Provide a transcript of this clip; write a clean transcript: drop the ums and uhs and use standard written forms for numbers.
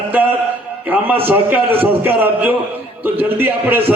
આજના કામમાં સહકાર અને સહકાર આપજો તો જલ્દી આપણે.